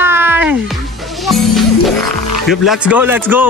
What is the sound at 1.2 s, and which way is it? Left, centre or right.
Music, centre.